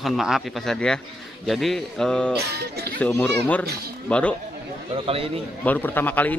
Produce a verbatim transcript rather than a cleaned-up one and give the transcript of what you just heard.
Mohon maaf ya Pak Sadi ya. Jadi eh, seumur-umur baru Baru kali ini. Baru pertama kali.